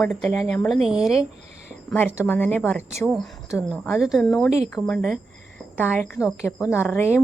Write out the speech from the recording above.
എടുത്തില്ല. നമ്മൾ നേരെ മരത്തുമ്മ തന്നെ പറിച്ചു തിന്നു. അത് തിന്നുകൊണ്ടിരിക്കുമ്പോണ്ട് താഴേക്ക് നോക്കിയപ്പോൾ നിറയെ.